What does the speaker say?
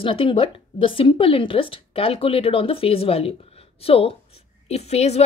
Nothing but the simple interest calculated on the face value. So if face